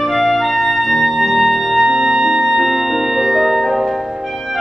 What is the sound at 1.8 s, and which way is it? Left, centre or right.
Music, centre.